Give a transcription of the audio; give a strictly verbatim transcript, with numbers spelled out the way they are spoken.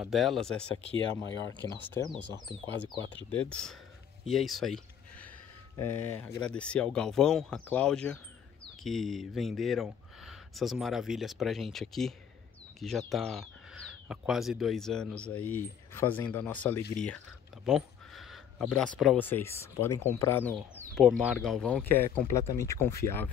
Delas, essa aqui é a maior que nós temos, ó, tem quase quatro dedos. E é isso aí. É, agradecer ao Galvão, à Cláudia, que venderam essas maravilhas pra gente aqui, que já tá há quase dois anos aí fazendo a nossa alegria, tá bom? Abraço pra vocês. Podem comprar no Pomar Galvão, que é completamente confiável.